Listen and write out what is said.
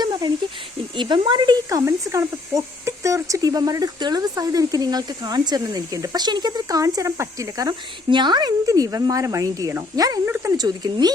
പറഞ്ഞാൽ എനിക്ക് ഇവന്മാരുടെ ഈ കമന്റ്സ് കാണുമ്പോൾ പൊട്ടിത്തെറിച്ചിട്ട് ഇവന്മാരുടെ തെളിവ് സഹിതം എനിക്ക് നിങ്ങൾക്ക് കാണിച്ചു തരണമെന്ന് എനിക്കുണ്ട്. പക്ഷെ എനിക്കത് കാണിച്ചു തരാൻ പറ്റില്ല. കാരണം ഞാൻ എന്തിന് ഇവന്മാരെ മൈൻഡ് ചെയ്യണോ? ഞാൻ എന്നോട് തന്നെ ചോദിക്കും, നീ